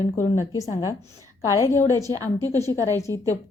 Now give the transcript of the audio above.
करून नक्की सांगा. काळ्या घेवड्याची आमटी कशी करायची ते.